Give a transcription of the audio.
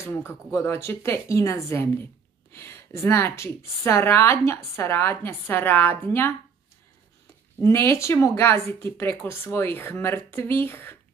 Kako god hoćete, i na zemlji. Znači, saradnja, saradnja, saradnja. Nećemo gaziti preko svojih mrtvih.